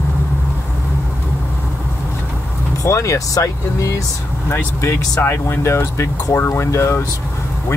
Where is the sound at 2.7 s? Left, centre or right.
Left.